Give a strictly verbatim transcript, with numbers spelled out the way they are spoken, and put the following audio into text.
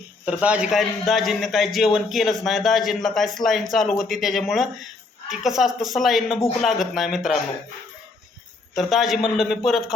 तर दाजी काय, दाजींनी काय जेवण केलंच नाही. दाजींना काय सलाईन चालू होती, त्याच्यामुळं ती कसं असतं, सलाईननं भूक लागत नाही मित्रांनो. तर दाजी म्हणलं मी परत.